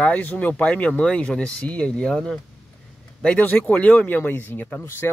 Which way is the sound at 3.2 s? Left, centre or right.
Centre.